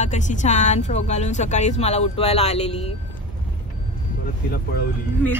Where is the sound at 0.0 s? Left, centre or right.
Left.